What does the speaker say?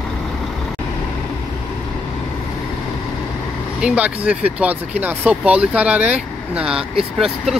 Embarques efetuados aqui na São Paulo Itararé, na Expresso Trans.